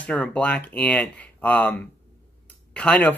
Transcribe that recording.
And Black Ant kind of